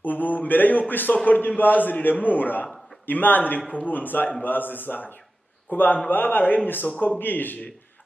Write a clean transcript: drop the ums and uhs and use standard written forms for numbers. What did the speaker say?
Ubu mbere y'uko isoko ry'imbabazi riremura, Imana iri kubunza imbabazi zayo. Ku bantu baba bararemye isoko bwije.